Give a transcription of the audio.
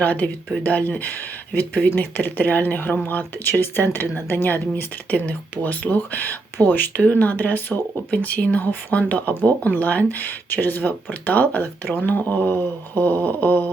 Ради відповідних територіальних громад, через центри надання адміністративних послуг, поштою на адресу пенсійного фонду або онлайн через веб-портал електронного.